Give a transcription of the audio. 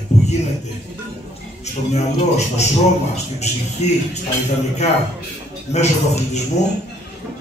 Που γίνεται στο μυαλό, στο σώμα, στην ψυχή, στα ιδανικά, μέσω του αθλητισμού.